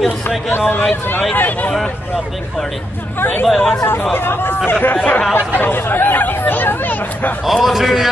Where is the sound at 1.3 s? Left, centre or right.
Left.